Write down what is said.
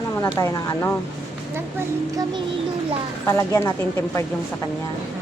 Na muna tayo ng ano. Nagpalit kami ni Lula. Palagyan natin tempered yung sa kanya.